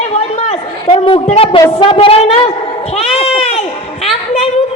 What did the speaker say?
বদমাস, তোর মুখ থেকে প্রস্রাব বেরোয় না? হ্যাঁ, আপনার মুখ।